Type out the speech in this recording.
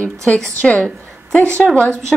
Texture. Texture باعث می‌شه.